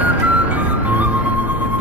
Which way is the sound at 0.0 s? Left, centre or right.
Right.